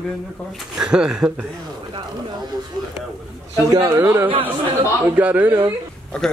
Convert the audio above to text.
In their car? She's got Uno. We've got Uno. Okay.